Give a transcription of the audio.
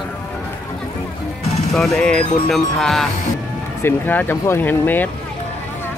โซน A บุญนำพา สินค้าจำพวก handmade.